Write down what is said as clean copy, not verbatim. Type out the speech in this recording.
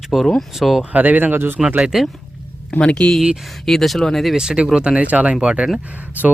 మర్చిపోరు. సో అదేవిధంగా చూసుకున్నట్లయితే మనకి ఈ దశలో అనేది వెజిటేటివ్ గ్రోత్ అనేది చాలా ఇంపార్టెంట్. సో